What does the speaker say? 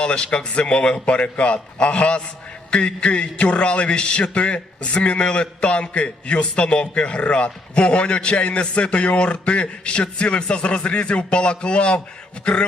Залишках зимових барикад. А газ, кийки й тюралеві щити змінили танки й установки «Град». Вогонь очей неситої орди, що цілився з розрізів балаклав, вкрив.